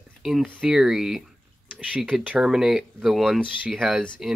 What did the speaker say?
In theory, she could terminate the ones she has in